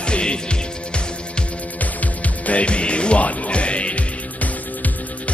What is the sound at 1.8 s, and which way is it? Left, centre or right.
Music, left.